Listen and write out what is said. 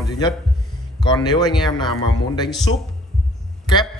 Duy nhất. Còn nếu anh em nào mà muốn đánh súp kép.